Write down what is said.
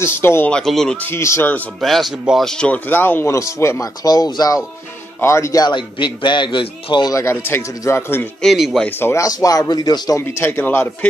Just throwing like a little t-shirt, some basketball shorts, because I don't want to sweat my clothes out. I already got like big bag of clothes I got to take to the dry cleaners anyway. So that's why I really just don't be taking a lot of pictures.